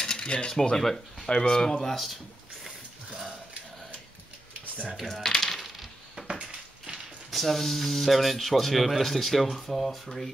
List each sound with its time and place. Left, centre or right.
0.0 s cutlery: left
0.7 s speech: centre
1.3 s speech: left
1.6 s speech: centre
5.0 s speech: centre
5.4 s coin: centre
6.2 s a sound: right
7.2 s speech: centre